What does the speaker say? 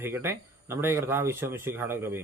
അനുഗ്രഹിക്കട്ടെ. നമ്മുടെ കർത്താവ് ഈശോ മിശിഹായുടെ കൃപയും.